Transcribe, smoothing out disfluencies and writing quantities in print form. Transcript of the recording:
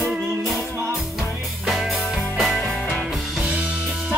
Overloads my brain. It's